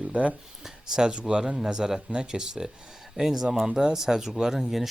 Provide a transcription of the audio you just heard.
Şəkildə Səlcuqların nəzarətinə keçdi. Eyni zamanda Səlcuqların yeni